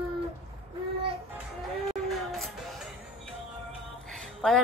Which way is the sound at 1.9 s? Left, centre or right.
Centre.